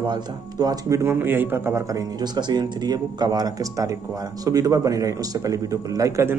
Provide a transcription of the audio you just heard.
सवाल था। तो आज की वीडियो में हम यहीं पर कवर करेंगे जो इसका सीजन 3 है वो कब आ रहा, किस तारीख को आ रहा। सो वीडियो पर बने रहे, उससे पहले वीडियो को लाइक कर देना।